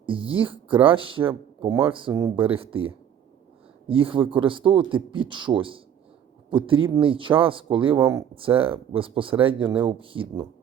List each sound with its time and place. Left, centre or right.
0.0 s speech: right